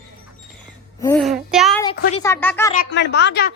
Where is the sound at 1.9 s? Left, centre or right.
Left.